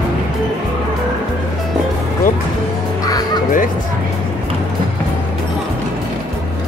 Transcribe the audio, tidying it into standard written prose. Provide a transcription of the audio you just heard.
Upp. Rechts.